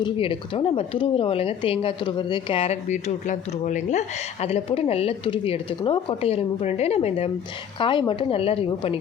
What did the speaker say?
துருவி எடுக்கணும். நம்ம துருவுறோம் இல்லைங்க, தேங்காய் துருவுறது, கேரட், பீட்ரூட்லாம் துருவோம் இல்லைங்களா, அதில் போட்டு நல்லா துருவி எடுத்துக்கணும். கொட்டையை ரிமூவ் பண்ணிவிட்டு நம்ம இந்த காயை மட்டும் நல்லா ரிமூவ் பண்ணி.